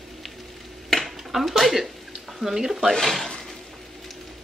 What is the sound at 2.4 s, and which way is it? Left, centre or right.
Speech, centre.